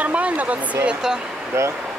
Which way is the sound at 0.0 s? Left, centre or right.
Right.